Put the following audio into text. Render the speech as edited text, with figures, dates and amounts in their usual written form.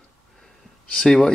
See what